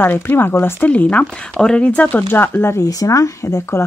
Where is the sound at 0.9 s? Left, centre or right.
Left.